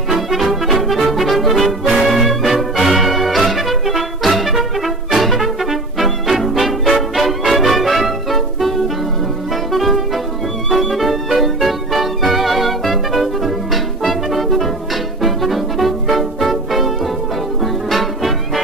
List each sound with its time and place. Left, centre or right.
0.1 s music: centre